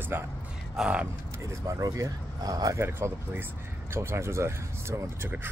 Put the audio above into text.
It's not. It is Monrovia. I've had to call the police a couple times. There was someone that took a